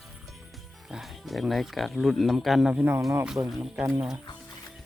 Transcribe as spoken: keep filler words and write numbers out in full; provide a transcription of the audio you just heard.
อ่ะอย่างไรก็ลุ้นนำกันเนาะพี่น้องเนาะเบิ่งนำกันเนาะ